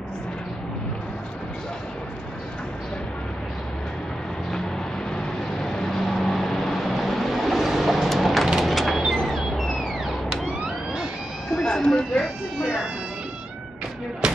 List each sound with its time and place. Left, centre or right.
5.1 s vehicle: centre
11.5 s vehicle: centre
12.6 s cat: centre
14.2 s a sound: centre